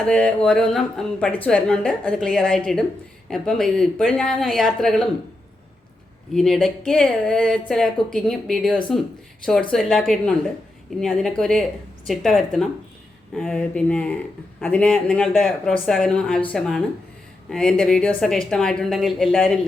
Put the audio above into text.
അത് ഓരോന്നും പഠിച്ചു വരുന്നുണ്ട്, അത് ക്ലിയറായിട്ടിടും. അപ്പം ഇപ്പോഴും ഞാൻ യാത്രകളും ഇതിനിടയ്ക്ക് ചില കുക്കിങ് വീഡിയോസും ഷോർട്സും എല്ലാം ഒക്കെ ഇടുന്നുണ്ട്. ഇനി അതിനൊക്കെ ഒരു ചിട്ട വരുത്തണം. പിന്നെ അതിന് നിങ്ങളുടെ പ്രോത്സാഹനവും ആവശ്യമാണ്. എന്റെ വീഡിയോസൊക്കെ ഇഷ്ടമായിട്ടുണ്ടെങ്കിൽ എല്ലാവരും.